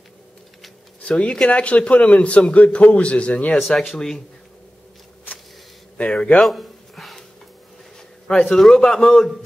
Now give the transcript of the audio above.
So you can actually put them in some good poses, and yes, actually, there we go. Alright, so the robot mode,